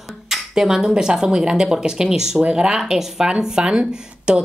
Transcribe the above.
Te mando un besazo muy grande porque es que mi suegra es fan, fan total.